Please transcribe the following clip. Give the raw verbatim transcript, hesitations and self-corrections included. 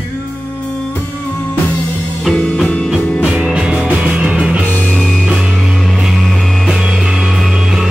You.